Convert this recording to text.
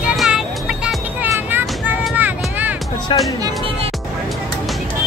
अच्छा जी।